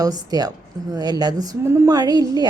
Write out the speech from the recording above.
അവസ്ഥയാവും. എല്ലാ ദിവസവും ഒന്നും മഴയില്ല.